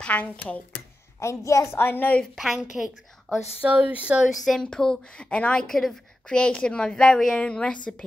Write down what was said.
pancakes. And yes, I know pancakes are so simple, and I could have created my very own recipe.